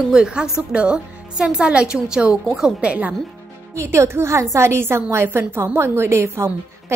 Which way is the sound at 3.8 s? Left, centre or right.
Right.